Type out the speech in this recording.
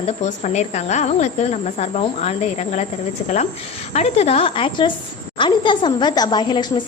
வந்து போஸ்ட் பண்ணியிருக்காங்க. அவங்களுக்கு நம்ம சார்பாகவும் ஆழ்ந்த இரங்கலை தெரிவிச்சுக்கலாம். அடுத்ததாக ஆக்ட்ரஸ் அனிதா சம்பத் பாக்யலட்சுமி.